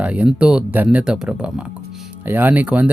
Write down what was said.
ఎంతో ధన్యత ప్రభా మాకు. అయా నీకు.